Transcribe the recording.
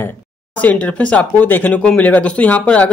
से इंटरफेस आपको देखने को मिलेगा। दोस्तों यहाँ पर अगर